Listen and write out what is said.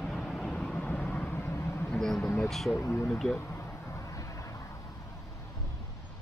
And then the next shirt you want to get.